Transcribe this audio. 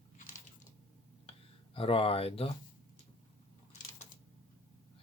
Райдо.